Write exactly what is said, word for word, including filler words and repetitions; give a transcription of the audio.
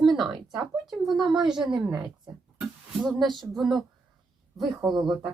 Зминається, а потім вона майже не мнеться. Головне, щоб воно вихололо так.